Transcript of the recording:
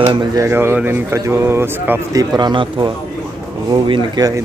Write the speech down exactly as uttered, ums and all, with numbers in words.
मिल जाएगा। और इनका जो सकाफती पुराना था वो भी इनके।